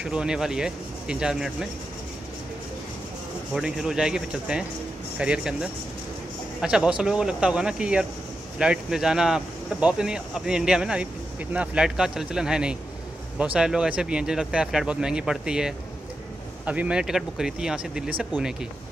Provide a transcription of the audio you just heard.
शुरू होने वाली है 3-4 मिनट में, बोर्डिंग शुरू हो जाएगी, फिर चलते हैं कैरियर के अंदर। अच्छा, बहुत से लोगों को लगता होगा ना कि यार फ़्लाइट में जाना, मतलब बहुत नहीं, अपने इंडिया में ना अभी इतना फ़्लाइट का चल चलन है नहीं। बहुत सारे लोग ऐसे भी हैं जिन्हें लगता है फ़्लाइट बहुत महंगी पड़ती है। अभी मैंने टिकट बुक करी थी यहाँ से दिल्ली से पुणे की।